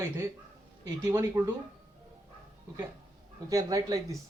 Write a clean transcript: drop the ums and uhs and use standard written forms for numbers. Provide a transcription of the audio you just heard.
इथे 81 equal to, you can write like this.